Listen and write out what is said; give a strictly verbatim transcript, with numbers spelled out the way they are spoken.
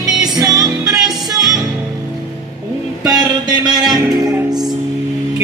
Mis hombros son un par de maracas.